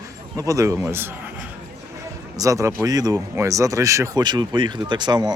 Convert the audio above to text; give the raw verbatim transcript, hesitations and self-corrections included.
Ну, подивимось. Завтра поїду. Ой, завтра ще хочу поїхати так само.